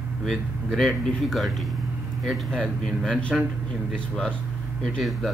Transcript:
With great difficulty. It has been mentioned in this verse. It is the